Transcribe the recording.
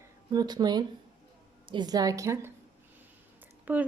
Unutmayın izlerken. Buyurun.